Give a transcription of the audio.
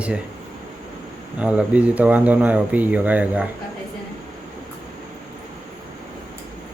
છે. હાલો, બીજી તો વાંધો ન આવ્યો, પી ગયો ગાયે ગા. થાય છે ને.